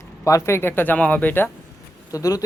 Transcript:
Perfect একটা জামা হবে এটা। তো দ্রুত।